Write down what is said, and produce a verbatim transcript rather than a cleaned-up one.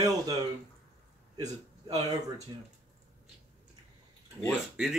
Though is a, uh, over a ten. What's it?